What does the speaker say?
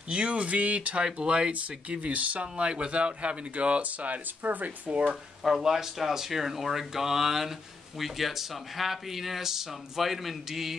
UV type lights that give you sunlight without having to go outside. It's perfect for our lifestyles here in Oregon. We get some happiness, some vitamin D.